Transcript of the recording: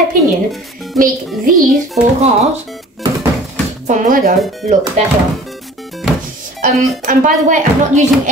Opinion, make these four cars from Lego look better. And by the way, I'm not using